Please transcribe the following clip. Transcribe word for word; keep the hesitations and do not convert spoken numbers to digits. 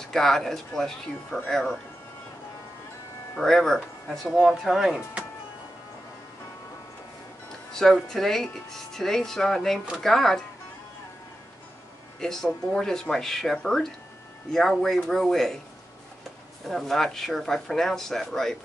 God has blessed you forever. Forever. That's a long time. So today, today's uh, name for God is the Lord is my shepherd, Yahweh Roeh. And I'm not sure if I pronounced that right.